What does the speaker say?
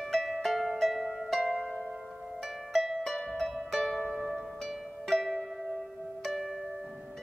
(no speech)